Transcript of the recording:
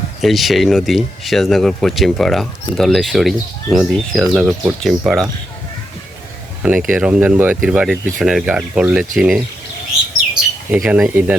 এই সেই নদী, সিরাজনগর পশ্চিমপাড়া, ধলেশ্বরী নদী, সিরাজনগর পশ্চিমপাড়া। অনেকে রমজান বয়াতির বাড়ির পিছনের ঘাট বললে চিনে। এখানে।